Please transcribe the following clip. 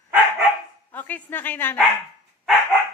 Okay na kay nanay.